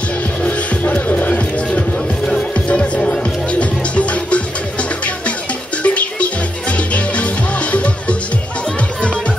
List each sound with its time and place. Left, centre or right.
0.4 s music: left
1.7 s music: left